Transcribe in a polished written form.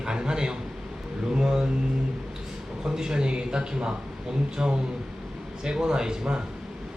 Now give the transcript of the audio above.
가능하네요. 룸은 conditioning이 딱히 막 엄청 세건 아니지만.